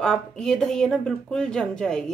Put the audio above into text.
आप ये दही है ना बिल्कुल जम जाएगी।